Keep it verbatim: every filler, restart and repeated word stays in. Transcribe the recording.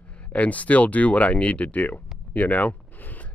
and still do what I need to do, you know?